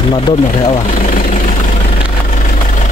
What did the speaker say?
ມາດົນແທ້ວ່າ.